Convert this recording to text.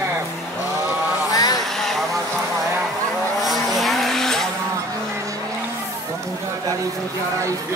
Sama-sama ya. Sama pemuda dari Mutiara.